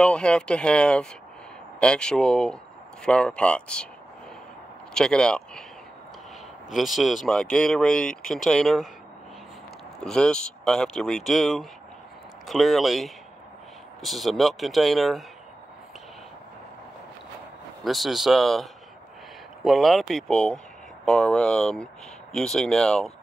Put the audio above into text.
Don't have to have actual flower pots. Check it out. This is my Gatorade container. This I have to redo. Clearly, this is a milk container. This is what a lot of people are using now.